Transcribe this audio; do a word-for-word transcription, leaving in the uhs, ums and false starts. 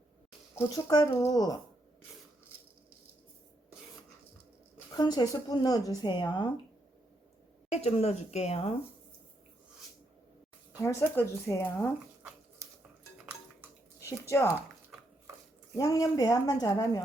고춧가루 큰 세 스푼 넣어주세요. 좀 넣어줄게요. 잘 섞어주세요. 쉽죠? 양념 배합만 잘하면.